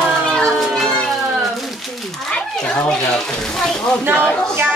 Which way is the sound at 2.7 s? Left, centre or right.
Left.